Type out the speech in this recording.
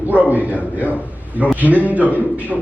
욕구라고 얘기하는데요. 이런 기능적인 필요.